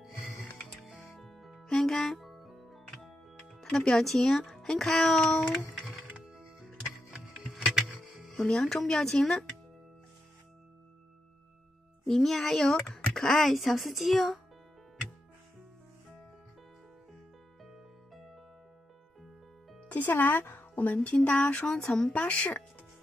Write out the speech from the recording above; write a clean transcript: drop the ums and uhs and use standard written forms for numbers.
看看，它的表情很可爱哦，有两种表情呢。里面还有可爱小司机哦。接下来我们拼搭双层巴士。